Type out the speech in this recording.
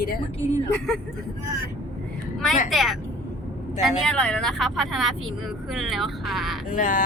เมื่อกี้นี่เหรอ ไม่แต่ อันนี้อร่อยแล้วนะคะ พัฒนาฝีมือขึ้นแล้วค่ะ เหรอ